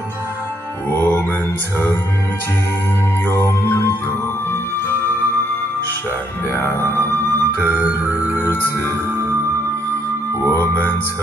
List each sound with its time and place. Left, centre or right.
0.9 s mantra: left
3.3 s music: left
6.5 s music: left